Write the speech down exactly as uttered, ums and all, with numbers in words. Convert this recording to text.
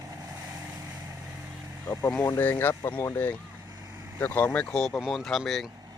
เขาประมูลเองครับ ประมูลเอง เจ้าของแมคโครประมูลทำเอง